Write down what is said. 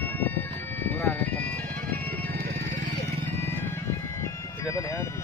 160.